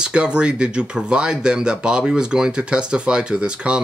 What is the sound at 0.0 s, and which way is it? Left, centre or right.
Speech, centre.